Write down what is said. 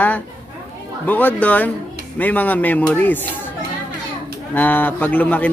Bukod doon, may mga memories na pag lumaki.